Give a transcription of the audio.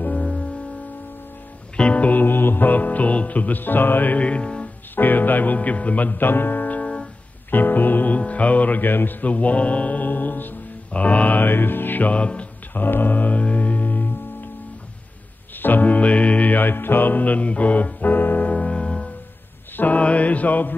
People hurtle to the side, scared I will give them a dunt. People cower against the walls, eyes shut tight. Suddenly I turn and go home. Sighs of